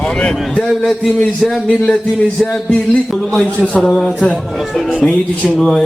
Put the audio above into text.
Devletimize, milletimize birlik Resulullah için salavate, meyyit için duaya.